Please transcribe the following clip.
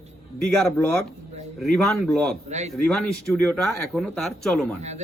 Digger blog, Rivan blog, Rivan স্টুডিওটা এখনো তার চলমান।